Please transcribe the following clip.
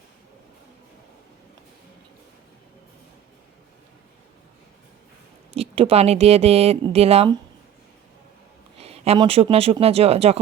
একটু পানি দিয়ে দিয়ে দিলাম। এমন শুকনা শুকনা যখন।